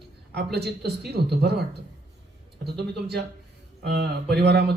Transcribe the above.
आपलं चित्त स्थिर होतं, बरं वाटतं. आता तुम्ही तुमच्या परिवारामध्ये.